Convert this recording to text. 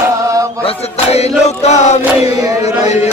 بس تئی لکا ویر۔